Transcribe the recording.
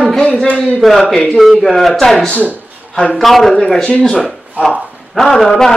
你可以这一个给这一个战士很高的这个薪水啊，然后怎么办？